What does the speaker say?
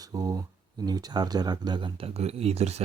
ನೀವು ಚಾರ್ಜರ್ ಹಾಕಿದಾಗಂತ ಇದ್ರ.